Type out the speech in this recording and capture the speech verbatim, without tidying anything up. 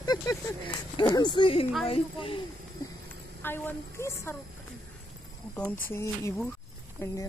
Don't say in my. I want, I want kiss Shahrukh Khan. Don't say Ibu. Indian.